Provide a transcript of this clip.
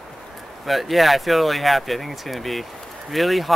But yeah, I feel really happy. I think it's going to be really hot.